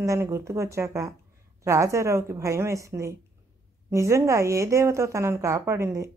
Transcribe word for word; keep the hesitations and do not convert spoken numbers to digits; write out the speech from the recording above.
గుర్తుకొచ్చాక రాజారావుకి భయం వేసింది. నిజంగా ఏ దేవతో తనను కాపాడింది.